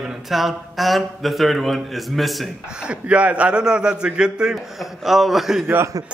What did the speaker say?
In town, and the third one is missing. Guys, I don't know if that's a good thing. Oh my god.